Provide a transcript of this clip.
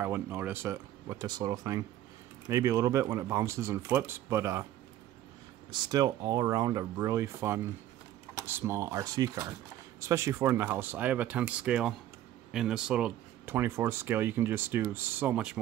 I wouldn't notice it with this little thing. Maybe a little bit when it bounces and flips, but still all around a really fun small RC car, especially for in the house. I have a 10th scale. In this little 24th scale, you can just do so much more.